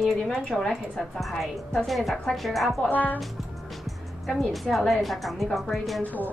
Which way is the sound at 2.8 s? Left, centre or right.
Left.